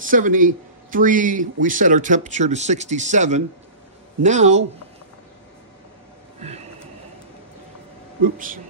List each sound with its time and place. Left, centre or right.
0.0 s speech: right
8.2 s speech: right